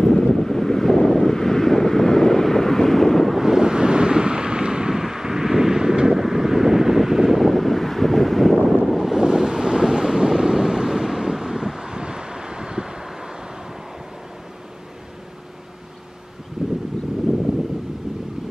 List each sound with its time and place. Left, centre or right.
0.0 s vehicle: centre
3.3 s wind noise: centre
9.2 s wind noise: centre
16.6 s a sound: centre